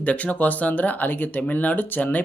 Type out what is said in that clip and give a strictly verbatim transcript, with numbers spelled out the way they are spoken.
దక్షిణ కోస్తాంధ్ర, అలాగే తమిళనాడు, చెన్నై.